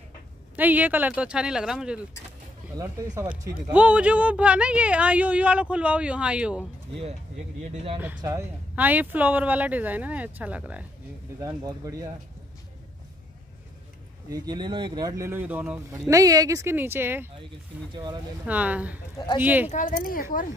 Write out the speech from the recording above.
नहीं, ये कलर तो अच्छा नहीं लग रहा मुझे। कलर तो ये सब अच्छी दिखा। वो जो वो था ना ये, हाँ, यो वाला खुलवाओ यो, हाँ यो। ये डिजाइन अच्छा है। हाँ, ये फ्लावर वाला डिजाइन है ना, अच्छा लग रहा है। ये डिजाइन बहुत बढ़िया है। एक ये ले लो, एक रेड ले लो, ये दोनों बढ़िया। नहीं, एक इसके नीचे है। हाँ, एक इसके नीचे वाला ले लो। हाँ, ये। निकाल देनी एक और।